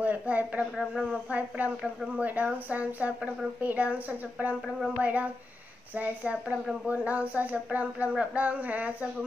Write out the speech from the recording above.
25 5 25 5 6ដង35 7ដង45 8ដង45 9ដង45 5 10ដង50។